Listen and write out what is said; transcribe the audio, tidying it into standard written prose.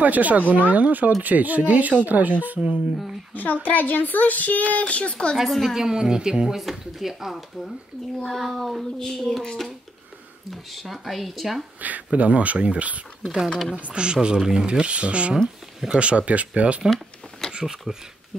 Face așa gunoiul și îl aduce aici. Și de aici îl trage în sus. Și îl trage în sus și scoți gunoiul. Hai să vedem unde e depozitul de apă. Wow, Lucești. Așa, aici. Păi da, nu așa, invers. Da, stai. Așează-l invers, așa. E ca așa apeși pe asta și o scoți.